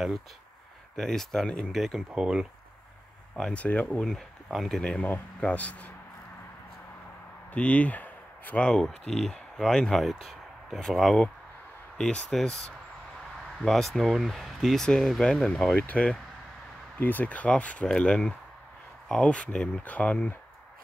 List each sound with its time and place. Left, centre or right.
0.9 s speech: centre
2.1 s speech: centre
3.3 s speech: centre
4.0 s speech: centre
5.0 s speech: centre
7.5 s speech: centre
8.8 s speech: centre